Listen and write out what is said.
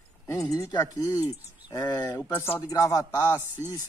Henrique aqui, o pessoal de Gravatá, Cícero.